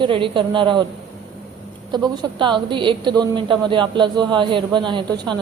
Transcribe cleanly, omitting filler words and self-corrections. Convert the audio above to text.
Ready करणार आहोत. तर बघू शकता, अगदी 1 ते 2 मिनिटामध्ये आपला जो हा हेअरबन आहे तो छान.